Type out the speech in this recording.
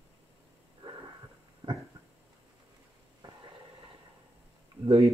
Louis.